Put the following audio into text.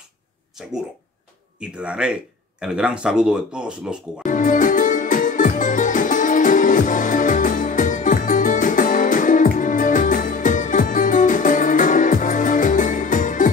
Seguro. Y te daré el gran saludo de todos los cubanos.